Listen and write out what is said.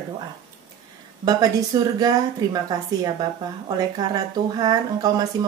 Berdoa. Bapa di surga, terima kasih ya Bapa. Oleh karena Tuhan, Engkau masih